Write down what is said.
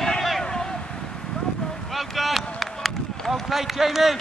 Well done. Well played, Jamie.